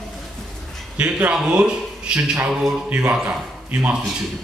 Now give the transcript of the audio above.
Երկրավոր, շնչավոր, դիվական իմաստությունը։